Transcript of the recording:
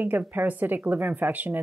Think of parasitic liver infection.